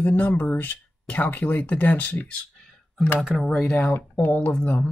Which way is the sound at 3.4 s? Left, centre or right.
Centre.